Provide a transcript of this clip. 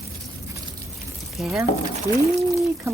이렇게.